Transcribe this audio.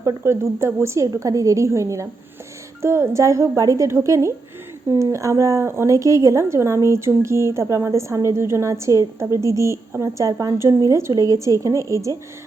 করে দুধটা বসিয়ে একটুখানি রেডি হয়ে নিলাম। তো যাই হোক, বাড়িতে ঢোকেনি, আমরা অনেকেই গেলাম, যেমন আমি, চুমকি, তারপর আমাদের সামনে দুজন আছে, তারপরে দিদি, আমরা 4-5 জন মিলে চলে গেছি এখানে। এই যে।